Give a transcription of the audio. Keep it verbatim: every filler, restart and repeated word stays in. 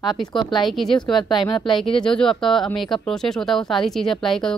आप इसको अप्लाई कीजिए, उसके बाद प्राइमर अप्लाई कीजिए। जो जो आपका मेकअप प्रोसेस होता है वो सारी चीज़ें अप्लाई करो।